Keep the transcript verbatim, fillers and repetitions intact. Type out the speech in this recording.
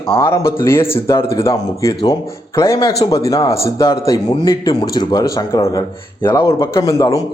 ஆரம்பத்திலேயே சித்தார்த்துக்கு தான் முக்கியத்துவம். கிளைமேக்ஸும் பார்த்தீங்கன்னா சித்தார்த்தை முன்னிட்டு முடிச்சிருப்பார் சங்கர் அவர்கள். இதெல்லாம் ஒரு பக்கம் இருந்தாலும்.